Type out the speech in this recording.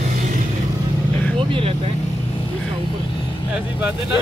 वो भी रहता है दूसरा ऊपर। ऐसी बातें ना।